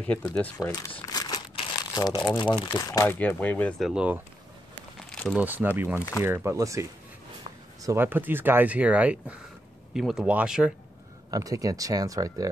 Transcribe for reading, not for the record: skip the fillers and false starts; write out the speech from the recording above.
Hit the disc brakes. So the only one we could probably get away with is the little snubby ones here. But let's see. So if I put these guys here, right, even with the washer, I'm taking a chance right there.